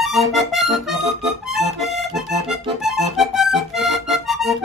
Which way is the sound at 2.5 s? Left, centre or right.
Centre.